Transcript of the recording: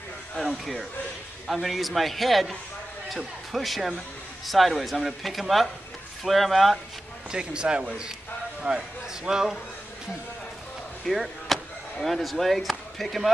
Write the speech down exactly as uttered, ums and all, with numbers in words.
I don't care. I'm gonna use my head to push him sideways. I'm gonna pick him up, flare him out, take him sideways. All right, slow. Here, around his legs, pick him up.